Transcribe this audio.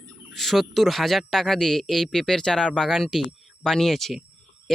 70,000 টাকা দিয়ে এই পেঁপের চারার বাগানটি বানিয়েছে।